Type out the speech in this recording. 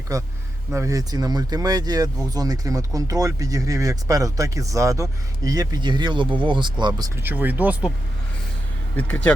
Навігаційна мультимедіа, двохзонний клімат-контроль, підігрів як спереду, так і ззаду. І є підігрів лобового скла, безключовий доступ, відкриття.